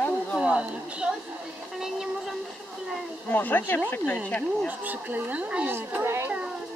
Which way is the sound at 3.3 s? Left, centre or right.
Left.